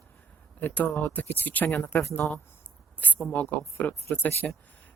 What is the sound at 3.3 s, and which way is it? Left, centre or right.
Speech, left.